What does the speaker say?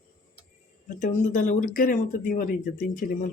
ಮತ್ತೆ ಒಂದು ದಲ ಉರ್ಗರೆ ಮತ್ತು ದೀವರ ಇಜ್ಜತ್ತು ಇಂಚನೆ.